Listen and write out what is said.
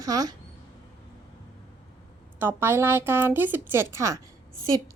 คะ ต่อไปรายการที่ 17 ค่ะ